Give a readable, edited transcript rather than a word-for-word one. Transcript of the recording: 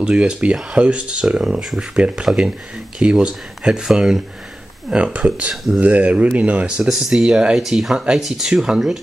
USB host, so I'm not sure we should be able to plug in keyboards, headphone output there. Really nice. So this is the 8200.